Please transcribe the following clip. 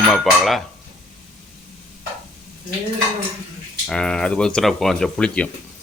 வைப்பாங்களா? அது ஊற்றுனா கொஞ்சம் புளிக்கும்.